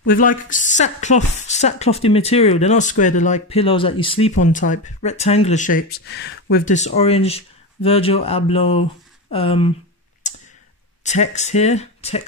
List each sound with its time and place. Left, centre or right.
0.0 s a woman's voice: left
10.2 s clicking: centre
11.1 s a woman's voice: centre